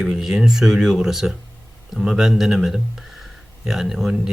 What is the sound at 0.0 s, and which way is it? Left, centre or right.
Speech, centre.